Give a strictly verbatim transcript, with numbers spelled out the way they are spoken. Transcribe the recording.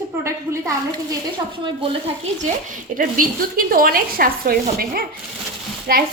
প্রোডাক্টগুলিতে আমরা কিন্তু এটাই সবসময় বলে থাকি যে এটার বিদ্যুৎ কিন্তু অনেক সাশ্রয়ী হবে। হ্যাঁ, রাইস।